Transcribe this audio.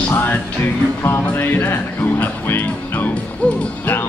Side to your promenade and I go halfway, no. Down.